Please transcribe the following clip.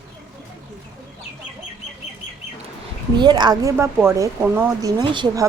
বিয়ের আগে বা পরে কোনো দিনই সেভাবে।